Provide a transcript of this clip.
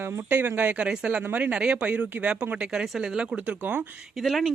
முட்டை வெங்காய கரைசல், அந்த மாதிரி நிறைய பயிரூக்கி வேப்பங்கொட்டை கரைசல் இதெல்லாம் கொடுத்துருக்கோம். இதெல்லாம் நீங்கள்